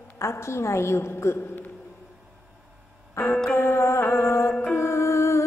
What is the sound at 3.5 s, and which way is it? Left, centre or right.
Music, left.